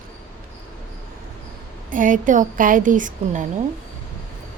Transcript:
అయితే ఒక కాయ తీసుకున్నాను.